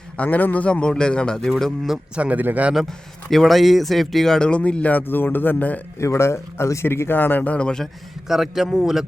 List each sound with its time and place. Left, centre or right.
0.2 s speech: left; by 1.9 s centre
2.1 s speech: right
2.4 s speech: right
3.2 s speech: centre; by 5.8 s left
6.0 s speech: left
6.8 s speech: left
7.2 s speech: left
7.5 s a man's voice: centre
8.3 s a man's voice: centre